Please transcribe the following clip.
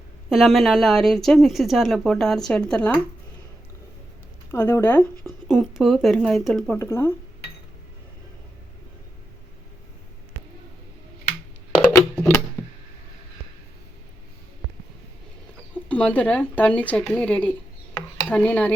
எல்லாமே நல்லா ஆறிடுச்சு. மிக்ஸி ஜாரில் போட்டு அரைச்சி எடுத்துடலாம். அதோட உப்பு, பெருங்காயத்தூள் போட்டுக்கலாம். மதுரை தண்ணி சட்னி ரெடி. தண்ணி நிறைய.